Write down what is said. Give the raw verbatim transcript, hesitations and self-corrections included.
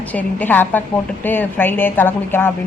சரின்ட்டு hair pack போட்டுட்டு Friday தலை குளிக்கலாம் அப்படின்னு.